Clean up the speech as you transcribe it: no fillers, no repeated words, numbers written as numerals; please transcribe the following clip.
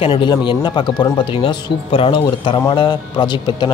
வீடியோவில் நம்ம என்ன பார்க்க போகிறோம்னு பார்த்தீங்கன்னா, சூப்பரான ஒரு தரமான ப்ராஜெக்ட் பற்றி தான்.